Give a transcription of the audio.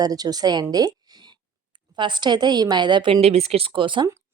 చూసేయండి. ఫస్ట్ అయితే ఈ మైదా పిండి బిస్కెట్స్ కోసం.